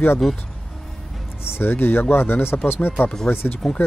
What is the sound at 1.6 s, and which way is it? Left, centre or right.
Speech, left.